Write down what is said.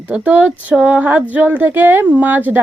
অন্তত 6 হাত জল থেকে মাছ।